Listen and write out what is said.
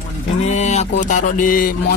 Ini aku taruh di.